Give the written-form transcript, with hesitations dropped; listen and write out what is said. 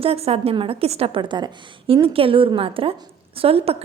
ಸಾಧನೆ ಮಾಡೋಕ್ಕೆ ಇಷ್ಟಪಡ್ತಾರೆ. ಇನ್ನು ಕೆಲವ್ರು ಮಾತ್ರ ಸ್ವಲ್ಪ.